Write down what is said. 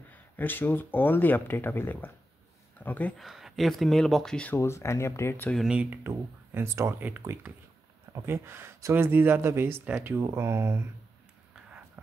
It shows all the update available. Okay, if the Mailboxy shows any update, so you need to install it quickly. Okay, so guys, these are the ways that you